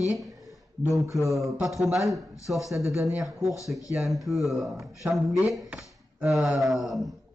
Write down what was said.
Donc pas trop mal, sauf cette dernière course qui a un peu chamboulé.